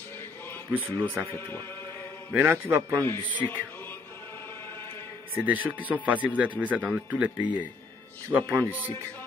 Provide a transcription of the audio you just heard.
Plus l'eau, ça fait 3. Maintenant, tu vas prendre du sucre. C'est des choses qui sont faciles, vous allez trouver ça dans tous les pays. Tu vas prendre du sucre.